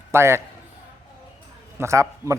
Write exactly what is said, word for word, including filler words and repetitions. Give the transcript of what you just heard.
แตก นะครับมัน